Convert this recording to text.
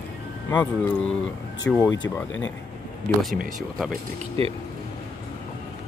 まず中央市場でね、漁師飯を食べてきて。